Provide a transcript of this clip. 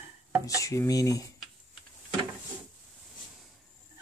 Je suis mini.